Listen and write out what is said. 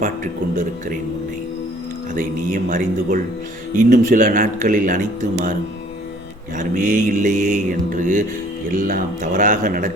காப்பாற்றிக் கொண்டிருக்கிறேன் உன்னை. அதை நீயும் அறிந்து கொள். இன்னும் சில நாட்களில் அனைத்து மாறும். யாருமே இல்லையே என்று எல்லாம் தவறாக நடக்க.